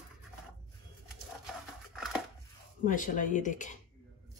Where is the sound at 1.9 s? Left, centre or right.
Centre.